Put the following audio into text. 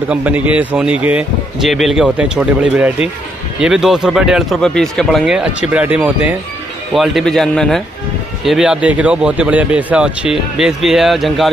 Company के, सोनी के, JBL के होते हैं, छोटी बड़ी वैरायटी। ये भी 200 रुपये 150 रुपये पीस के पड़ेंगे, अच्छी वैरायटी में होते हैं, क्वालिटी भी जेन्युइन है। ये भी आप देख रहे हो, बहुत ही बढ़िया बेस है, अच्छी बेस भी है, झंकार।